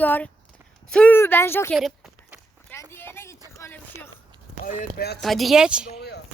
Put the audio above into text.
Sü, ben Joker'im. Kendi yerine gidecek, öyle bir şey yok. Hayır, beyaz. Hadi geç.